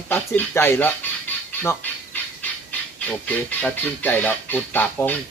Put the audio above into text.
ตัดสินใจแล้ว เนาะ โอเค ตัดสินใจแล้ว พุทตากล้อง